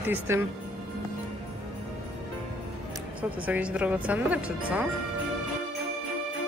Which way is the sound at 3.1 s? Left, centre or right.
Centre.